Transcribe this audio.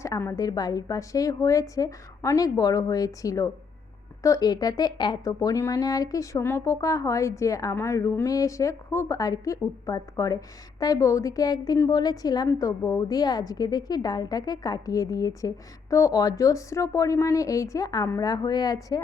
আমাদের বাড়ির পাশেই হয়েছে, অনেক বড় হয়েছিল। তো এটাতে এত পরিমাণে আর কি শুঁয়োপোকা হয় যে আমার রুমে এসে খুব আর কি উৎপাত করে। তাই বৌদিকে একদিন বলেছিলাম, তো বৌদি আজকে দেখি ডালটাকে কাটিয়ে দিয়েছে। তো অজস্র পরিমাণে এই যে আমড়া হয়ে আছে।